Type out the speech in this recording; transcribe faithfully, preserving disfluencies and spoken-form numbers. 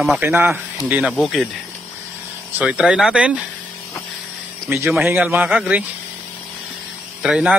Makina, hindi na bukid. So i-try natin. Medyo mahingal mga kagri. Try natin.